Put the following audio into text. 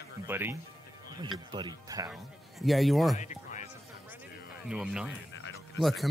Buddy? I'm not your buddy, pal. Yeah, you are. No, I'm not. Look,